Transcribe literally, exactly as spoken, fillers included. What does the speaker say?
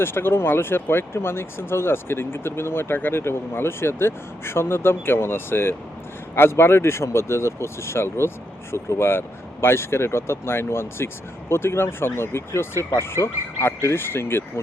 চেষ্টা করবো মালয়েশিয়ার কয়েকটি মানি এক্সচেঞ্জ হাউসে আজকে রিঙ্গিতের বিনিময়ে টাকা রেট এবং মালয়েশিয়াতে স্বর্ণের দাম কেমন আছে। আজ বারোই ডিসেম্বর দু হাজার পঁচিশ সাল, রোজ শুক্রবার। বাইশ ক্যারেট অর্থাৎ nine one six প্রতি গ্রাম স্বর্ণ বিক্রি হচ্ছে পাঁচশো আটত্রিশ রিঙ্গিত।